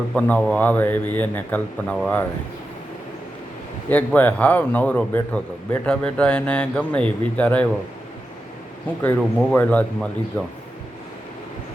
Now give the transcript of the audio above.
કલ્પનાઓ આવે એવી એને કલ્પનાઓ આવે. એક ભાઈ હાવ નવરો બેઠો હતો. બેઠા બેઠા એને ગમે એ વિચાર આવ્યો. શું કર્યું? મોબાઈલ હાથમાં લીધો.